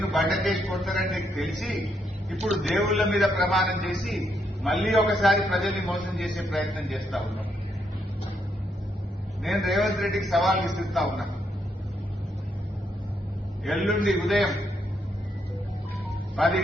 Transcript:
బండకేసి కొడతారని నీకు తెలిసి ఇప్పుడు దేవుళ్ల మీద ప్రమాణం చేసి మళ్లీ ఒకసారి ప్రజల్ని మోసం చేసే ప్రయత్నం చేస్తా ఉన్నాం. నేను రేవంత్ రెడ్డికి సవాల్ విసురుతా ఉన్నా. ఎల్లుండి ఉదయం 10